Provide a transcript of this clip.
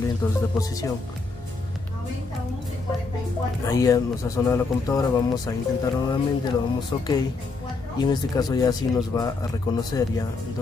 Entonces de posición. Ahí ya nos ha sonado la computadora, vamos a intentarlo nuevamente, lo vamos OK, y en este caso ya sí nos va a reconocer ya.